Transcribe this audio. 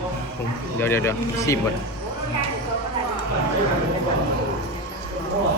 เดี๋ยวซิมก่อน